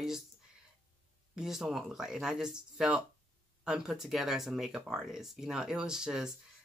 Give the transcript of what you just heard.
You just don't want to look like it. And I just felt unput together as a makeup artist. You know, it was just